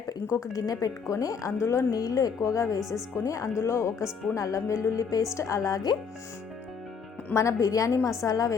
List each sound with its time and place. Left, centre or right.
0.1 s speech: left
1.5 s a woman's voice: left
1.9 s a woman's voice: left
3.6 s a woman's voice: left
4.4 s a woman's voice: left
7.3 s a woman's voice: left